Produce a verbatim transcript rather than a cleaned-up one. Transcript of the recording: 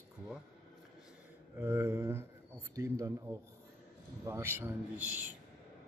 Chor, äh, auf dem dann auch wahrscheinlich.